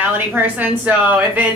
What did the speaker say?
person, so if